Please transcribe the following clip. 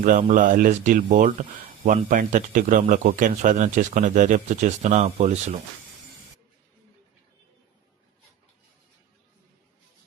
గ్రాముల LSD bolt, 1.32 గ్రాముల cocaine స్వాధీనం చేసుకుని దర్యాప్తు చేస్తున్న పోలీసులు.